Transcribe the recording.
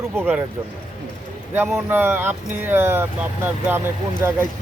উপকারের জন্য। যেমন আপনি আপনার গ্রামে কোন জায়গায়।